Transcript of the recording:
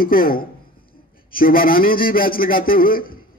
को शोभा रानी जी बैच लगाते हुए।